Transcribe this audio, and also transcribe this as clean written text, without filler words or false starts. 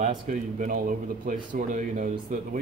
Alaska, you've been all over the place, sort of, just the way.